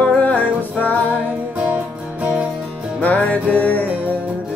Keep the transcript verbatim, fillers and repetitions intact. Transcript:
I was five, and my dad.